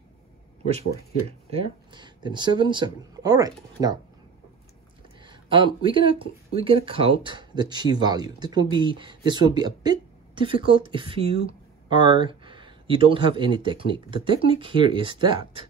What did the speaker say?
Where's 4? Here, there. Then 7, 7. All right, now we're gonna count the chi value. This will be a bit difficult if you don't have any technique. The technique here is that.